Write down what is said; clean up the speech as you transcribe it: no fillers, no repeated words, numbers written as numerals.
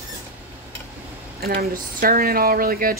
And then I'm just stirring it all really good.